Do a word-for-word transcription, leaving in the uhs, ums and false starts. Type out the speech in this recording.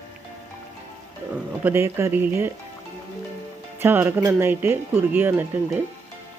അപ്പോൾ അതേ കറിയിൽ ചാറൊക്കെ നന്നായിട്ട് കുറുകി വന്നിട്ടുണ്ട്.